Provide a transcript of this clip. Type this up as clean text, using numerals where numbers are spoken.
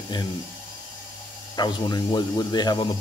And I was wondering what do they have on the